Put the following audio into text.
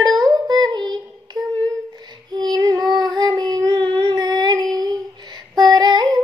ഉപമിക്കും N മോഹമെങ്ങനെ പറയും.